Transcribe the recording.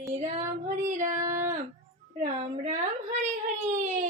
Ram Hare Ram, Ram Ram Hare Hare.